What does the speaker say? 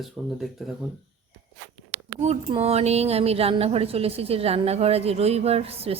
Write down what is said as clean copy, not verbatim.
শেষ পর্যন্ত দেখতে থাকুন। গুড মর্নিং, আমি রান্নাঘরে চলে এসেছি। রান্নাঘরে আজ রবিবার।